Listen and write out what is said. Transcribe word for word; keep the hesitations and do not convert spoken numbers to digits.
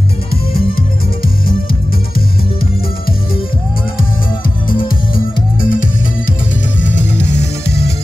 (no speech)